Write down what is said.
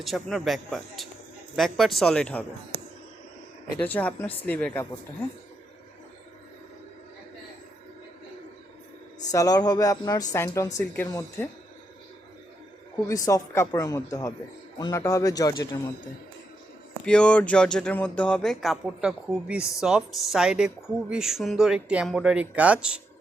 হচ্ছে আপনার back part, back part solid হবে। এটা হচ্ছে আপনার স্লিভের কাপড়টা। হ্যাঁ, সালোয়ার হবে আপনার স্যান্টন সিল্কের মধ্যে, খুবই সফট কাপড়ের মধ্যে হবে। ওড়নাটা হবে জর্জেটের মধ্যে, পিওর জর্জেটের মধ্যে হবে। কাপড়টা খুবই সফট, সাইডে খুবই সুন্দর একটি এমব্রয়ডারি কাজ।